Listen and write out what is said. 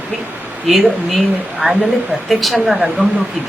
ఏదో నేను ఆయననే ప్రత్యక్షంగా రంగంలోకి.